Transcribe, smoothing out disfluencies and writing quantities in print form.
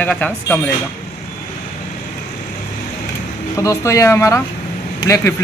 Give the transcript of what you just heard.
का चांस कम रहेगा। तो दोस्तों ये हमारा ब्लैक रिफ्लेक्टर।